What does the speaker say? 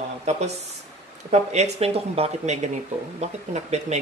Tapos, i-explain ko kung bakit may ganito. Bakit pinakbet may